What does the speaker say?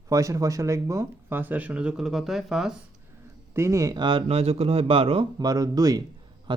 পয়সার পয়সা লিখবো, 5 আর 0 যোগ করলে কত হয়? 5, 3 আর 9 যোগ করলে হয় 12, 12 2।